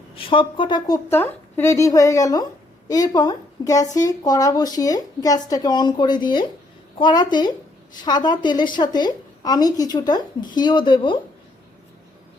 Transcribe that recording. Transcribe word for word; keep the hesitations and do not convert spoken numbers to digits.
সব কটা কোপ্তা রেডি হয়ে গেল। এরপর গ্যাসে কড়া বসিয়ে গ্যাসটাকে অন করে দিয়ে কড়াতে সাদা তেলের সাথে আমি কিছুটা ঘিও দেব।